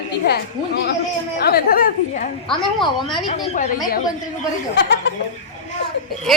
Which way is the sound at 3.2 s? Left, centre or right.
Left.